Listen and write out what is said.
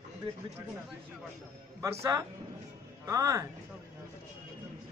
वर्षा कहाँ है?